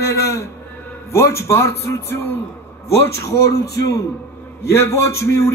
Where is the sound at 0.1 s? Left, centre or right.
Left.